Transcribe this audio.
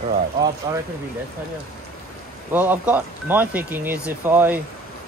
Right. Oh, I reckon it'd be less, Tanya. Well, I've got, my thinking is if I